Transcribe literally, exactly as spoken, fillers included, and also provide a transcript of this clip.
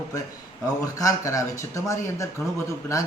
ઓળખાણ કરાવે છે. તમારી અંદર ઘણું બધું જ્ઞાન.